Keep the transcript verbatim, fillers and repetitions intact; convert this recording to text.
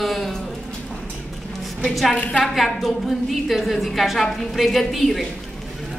Specialitatea dobândită, să zic așa, prin pregătire.